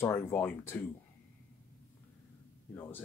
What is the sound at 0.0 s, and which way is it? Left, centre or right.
Speech, centre.